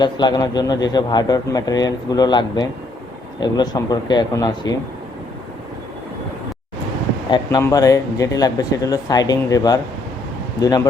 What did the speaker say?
Glass লাগানোর জন্য যেসব হার্ডওয়্যার ম্যাটেরিয়ালসগুলো লাগবে এগুলো সম্পর্কে এখন আসি। এক নম্বরে যেটি লাগবে সেটা হলো সাইডিং রিবার, 2 নম্বর।